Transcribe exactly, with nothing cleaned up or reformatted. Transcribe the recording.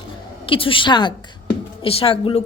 কিছু শাক, এই শাকগুলো।